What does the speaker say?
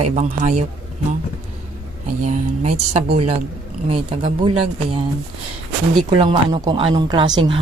Ibang hayop, no? Ayan, may sa bulag, may taga-bulag, ayan. Hindi ko lang maano kung anong klaseng